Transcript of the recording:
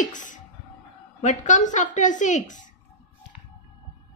6. What comes after 6?